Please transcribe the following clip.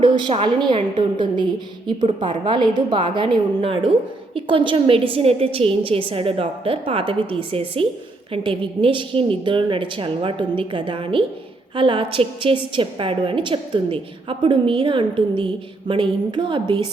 శాలిని అంటూ ఉంటుంది, ఇప్పుడు పర్వాలేదు బాగానే ఉన్నాడు, కొంచెం మెడిసిన్ అయితే చేంజ్ చేశాడు డాక్టర్, పాతవి తీసేసి, అంటే విఘ్నేష్కి నిద్రలో నడిచే అలవాటు ఉంది కదా అని అలా చెక్ చేసి చెప్పాడు అని చెప్తుంది. అప్పుడు మీరా అంటుంది, మన ఇంట్లో ఆ.